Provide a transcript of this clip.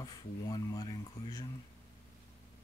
One mud inclusion.